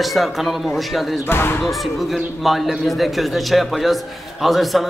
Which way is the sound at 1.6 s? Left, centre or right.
Centre.